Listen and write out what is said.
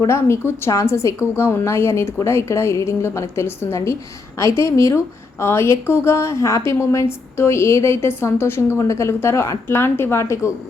కూడా మీకు ఛాన్సెస్ ఎక్కువగా ఉన్నాయి అనేది కూడా ఇక్కడ ఈ రీడింగ్లో మనకు తెలుస్తుందండి. అయితే మీరు ఎక్కువగా హ్యాపీ మూమెంట్స్తో ఏదైతే సంతోషంగా ఉండగలుగుతారో అట్లాంటి వాటికి.